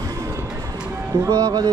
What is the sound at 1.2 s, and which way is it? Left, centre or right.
Speech, right.